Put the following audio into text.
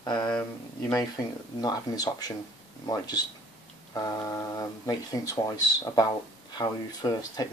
You may think not having this option might just make you think twice about how you first take